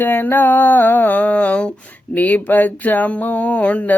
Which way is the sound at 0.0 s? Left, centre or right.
Left.